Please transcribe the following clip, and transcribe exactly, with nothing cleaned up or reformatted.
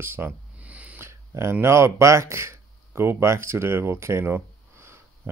And now back, go back to the volcano.